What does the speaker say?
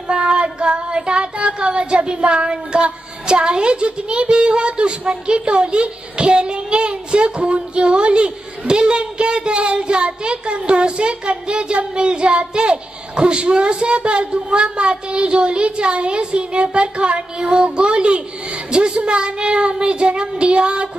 मान का हटाता कवच अभिमान का, चाहे जितनी भी हो दुश्मन की टोली, खेलेंगे इनसे खून की होली। दिल इनके दहल जाते, कंधों से कंधे जब मिल जाते, खुशियों से भर दूंगा माँ तेरी झोली, चाहे सीने पर खानी हो गोली। जिस माँ ने हमें जन्म दिया।